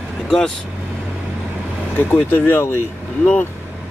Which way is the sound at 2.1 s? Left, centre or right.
Left.